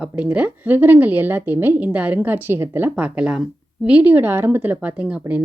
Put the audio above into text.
அப்படிங்கிற விவரங்கள் எல்லாத்தையுமே இந்த அருங்காட்சியகத்தில் பார்க்கலாம். வீடியோட ஆரம்பத்தில் பார்த்தீங்க அப்படின்னா